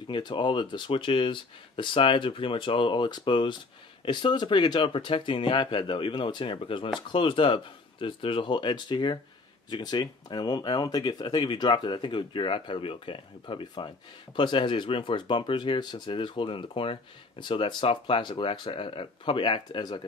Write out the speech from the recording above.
You can get to all of the switches. The sides are pretty much all exposed. It still does a pretty good job of protecting the iPad though, even though it's in here, because when it's closed up, there's a whole edge to here, as you can see. And I think if you dropped it, I think your iPad will be okay. It'll probably be fine. Plus, it has these reinforced bumpers here, since it is holding in the corner, and so that soft plastic will actually probably act as like a